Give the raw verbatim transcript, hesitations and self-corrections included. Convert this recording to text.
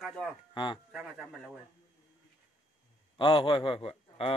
ꯑꯥ ꯆꯥꯝꯃ ꯆꯥꯝꯃ ꯂꯧꯋꯦ꯫ ꯑꯥ ꯍꯣꯏ ꯍꯣꯏ ꯍꯣꯏ꯫